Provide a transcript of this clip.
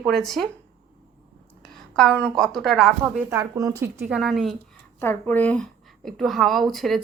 পড়েছি, কারণ কতটা রাত হবে তার কোনো ঠিক ঠিকানা নেই। তারপরে একটু হাওয়াও ছেড়ে।